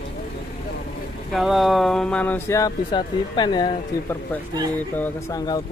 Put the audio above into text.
Kalau manusia bisa dipen ya, dibawa ke sangkal.